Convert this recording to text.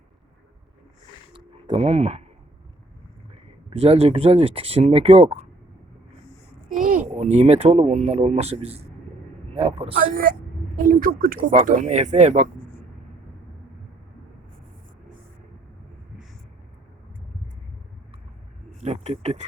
Tamam mı? Güzelce güzelce, tiksinmek yok. O nimet oğlum, onlar olmasa biz ne yaparız? Ay, elim çok kötü koktu. Bak ama Efe bak. Dök dök dök.